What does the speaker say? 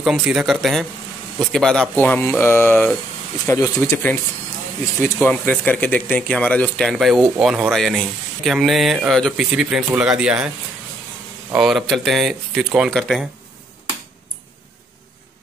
को हम सीधा करते हैं। उसके बाद आपको हम इसका जो स्विच है फ्रेंड्स, इस स्विच को हम प्रेस करके देखते हैं कि हमारा जो स्टैंड बाय वो ऑन हो रहा है या नहीं। कि हमने जो पीसीबी फ्रेंड्स वो लगा दिया है और अब चलते हैं स्विच को ऑन करते हैं।